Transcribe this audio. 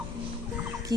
কি।